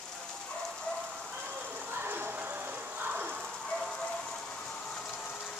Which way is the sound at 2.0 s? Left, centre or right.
Right.